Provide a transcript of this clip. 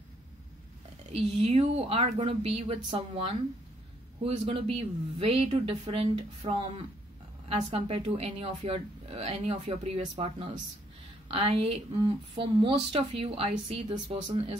You are going to be with someone who is going to be way too different from as compared to any of your previous partners. For most of you, I see this person is